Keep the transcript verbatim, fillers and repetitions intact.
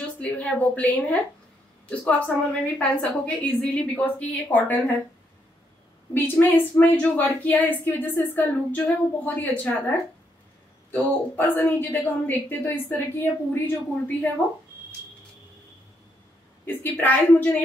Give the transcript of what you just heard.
जो स्लीव है वो प्लेन है, इसको आप समर में भी पहन सकोगे इजीली because की ये कॉटन है। बीच में इसमें जो वर्क किया है इसकी वजह से इसका लुक जो है वो बहुत ही अच्छा आता है। तो ऊपर से नीचे तक हम देखते तो इस तरह की है पूरी जो कुर्ती है वो। इसकी प्राइस मुझे नहीं।